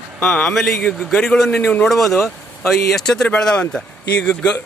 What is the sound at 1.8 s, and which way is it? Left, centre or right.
Speech, centre.